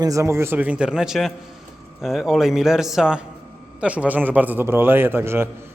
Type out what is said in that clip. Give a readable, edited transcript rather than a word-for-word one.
Więc zamówił sobie w internecie olej Millersa. Też uważam, że bardzo dobre oleje, także.